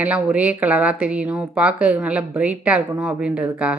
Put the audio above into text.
எல்லாம் ஒரே கலராக தெரியணும், பார்க்கறதுக்கு நல்லா பிரைட்டாக இருக்கணும் அப்படின்றதுக்காக.